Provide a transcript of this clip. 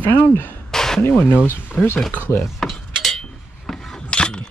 Found, if anyone knows, there's a clip. Let's see.